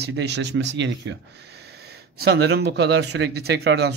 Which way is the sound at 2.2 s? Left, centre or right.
Right.